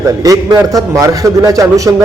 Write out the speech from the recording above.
आली. 1 मे अर्थात महाराष्ट्र दिनाच्या अनुषंगाने.